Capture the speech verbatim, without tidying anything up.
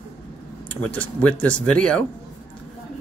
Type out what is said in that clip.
With this, with this video.